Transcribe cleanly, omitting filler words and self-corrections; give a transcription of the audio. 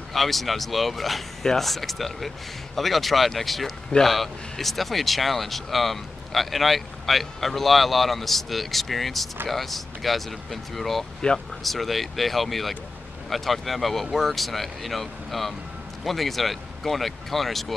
Obviously not as low, but I sucked out of it. I think I'll try it next year. Yeah. It's definitely a challenge. I rely a lot on the experienced guys, the guys that have been through it all. Yeah. So they help me. Like, I talk to them about what works, and one thing is that going to culinary school,